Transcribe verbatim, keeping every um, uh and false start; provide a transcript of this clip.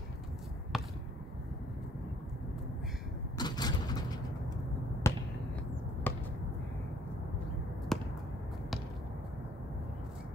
(no speech)